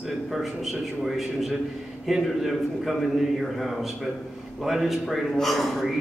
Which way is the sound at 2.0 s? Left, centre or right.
Centre.